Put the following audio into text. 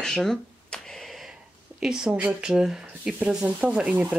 I są rzeczy i prezentowe, i nieprezentowe.